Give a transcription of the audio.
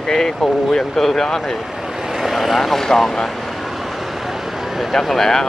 Cái khu dân cư đó thì đã không còn rồi. Thì chắc có lẽ.